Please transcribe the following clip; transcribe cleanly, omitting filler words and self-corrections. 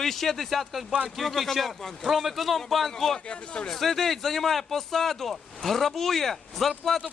І ще десятках банків, які Промекономбанку сидить, займає посаду, грабує, зарплату.